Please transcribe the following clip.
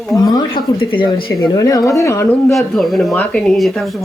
মা ঠাকুর দেখতে যাবেন সেদিন, মানে আমাদের আনন্দ আর ধরবে না, মাকে নিয়ে যেতে হবে।